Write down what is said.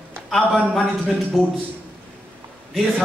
Urban Management Boards. This